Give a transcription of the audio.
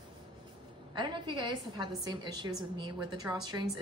I don't know if you guys have had the same issues with me with the drawstrings.